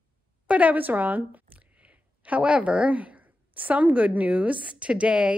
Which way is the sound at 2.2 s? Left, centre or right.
Right.